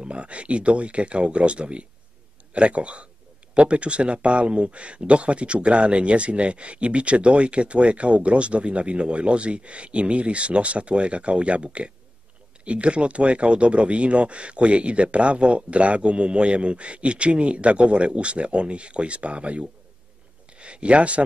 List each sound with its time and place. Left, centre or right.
0.0 s a man's voice: right